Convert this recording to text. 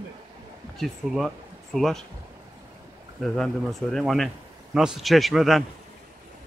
Ki sular efendime söyleyeyim hani nasıl çeşmeden.